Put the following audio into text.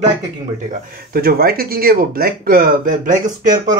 Black का king बैठेगा। तो जो व्हाइट का किंग है वो ब्लैक स्क्वायर पर।